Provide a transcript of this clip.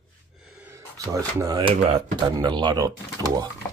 Sais nää eväät tänne ladottua.